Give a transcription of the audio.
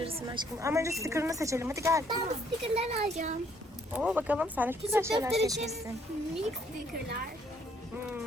Aşkım. Ama önce sticker'ını seçelim. Hadi gel. Ben bu stickerları alacağım. Oo, bakalım sen de çok güzel şeyler Defter için seçmişsin. Minik stickerlar.